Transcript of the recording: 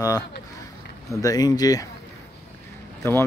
ده اینجی تمام.